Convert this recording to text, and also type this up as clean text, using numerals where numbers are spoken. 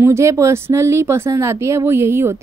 मुझे पर्सनली पसंद आती है वो यही होती।